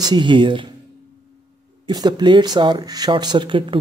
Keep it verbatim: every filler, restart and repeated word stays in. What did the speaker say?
See here, if the plates are short circuit.